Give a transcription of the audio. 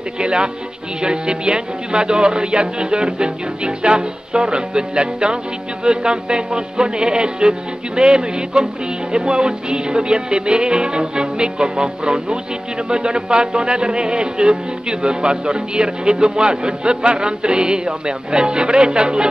Qu'elle a. Je dis, je le sais bien que tu m'adores, il y a 2 heures que tu me dis que ça. Sors un peu de là-dedans si tu veux qu'enfin on se connaisse. Tu m'aimes, j'ai compris, et moi aussi je veux bien t'aimer. Mais comment ferons-nous si tu ne me donnes pas ton adresse? Tu veux pas sortir et que moi je ne veux pas rentrer. Oh mais enfin c'est vrai ça tout.